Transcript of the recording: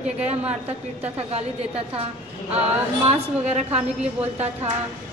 के गया, मारता पीटता था, गाली देता था, मांस वगैरह खाने के लिए बोलता था।